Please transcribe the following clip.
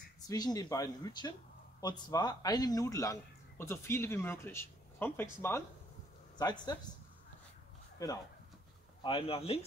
Zwischen den beiden Hütchen und zwar eine Minute lang und so viele wie möglich. Komm, fängst du mal an. Sidesteps. Genau. Einmal nach links.